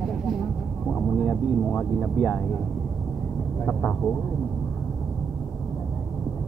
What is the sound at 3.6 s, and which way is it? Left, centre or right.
Speech, centre.